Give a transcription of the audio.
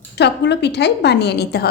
সবগুলো পিঠাই বানিয়ে নিতে হবে।